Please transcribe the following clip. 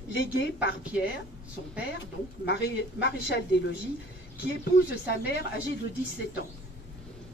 Légué par Pierre, son père, donc maréchal des logis, qui épouse sa mère âgée de 17 ans.